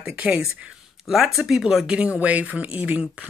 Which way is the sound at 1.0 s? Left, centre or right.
Centre.